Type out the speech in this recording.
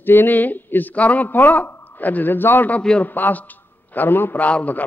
Destiny is karma phala, that is result of your past karma, prarabdha karma.